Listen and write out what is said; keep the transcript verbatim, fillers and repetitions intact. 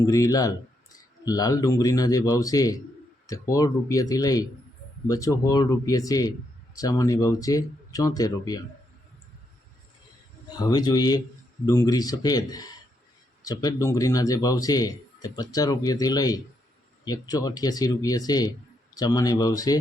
ડુંગળી લાલ. લાલ ડુંગળીના જે ભાવ છે તે સોળ રૂપિયાથી લઈ બસો સોળ રૂપિયા છે. સામાન્ય ભાવ છે ચોતેર રૂપિયા. હવે જોઈએ ડુંગળી સફેદ. સફેદ ડુંગળીના જે ભાવ છે તે પચાસ રૂપિયાથી લઈ એકસો અઠ્યાસી રૂપિયા છે. સામાન્ય ભાવ છે.